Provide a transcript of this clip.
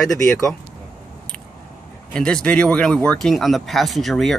The vehicle. In this video, we're going to be working on the passenger rear